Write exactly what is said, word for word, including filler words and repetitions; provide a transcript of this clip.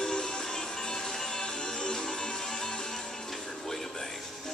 Different way to bank.